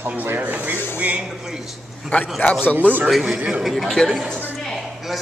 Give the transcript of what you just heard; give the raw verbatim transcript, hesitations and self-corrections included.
Hilarious. We, we aim to please. I, absolutely. Certainly do. Are you kidding? Unless.